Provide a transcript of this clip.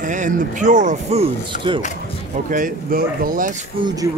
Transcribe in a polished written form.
And the purer foods too. Okay, the less food you